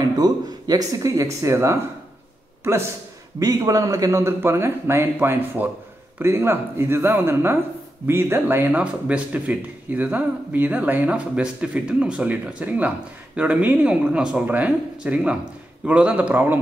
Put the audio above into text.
2, எக்ஸுக்கு எக்ஸே தான், ப்ளஸ் பிக்கு பதிலாக நம்மளுக்கு என்ன வந்திருக்கு பாருங்கள், 9.4. புரியுதுங்களா? இதுதான் வந்து என்னென்னா be the line of best fit. இதுதான் be the line of best ஃபிட்னு நம்ம சொல்லிட்டோம். சரிங்களா? இதோட மீனிங் உங்களுக்கு நான் சொல்கிறேன். சரிங்களா? இவ்வளோதான் இந்த ப்ராப்ளம்.